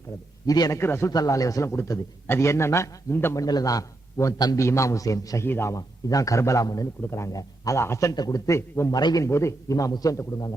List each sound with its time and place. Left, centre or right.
0.4 s a man's voice: left
0.7 s a man's voice: left
1.1 s a man's voice: left
2.2 s a man's voice: left
3.3 s a man's voice: left
4.5 s a man's voice: left
5.4 s a man's voice: left
5.7 s a man's voice: left
7.8 s a man's voice: left
8.1 s speech: left
8.4 s a man's voice: left
8.9 s speech: left
9.2 s a man's voice: left